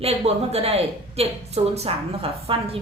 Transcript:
เลขบนเพิ่นก็ได้703นะคะฟันที่